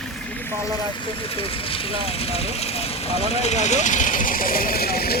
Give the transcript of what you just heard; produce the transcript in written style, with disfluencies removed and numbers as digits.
ఇది పాలరాయితో చేసినట్టుగా ఉన్నారు. పాలరాయి కాదు, ఉంది.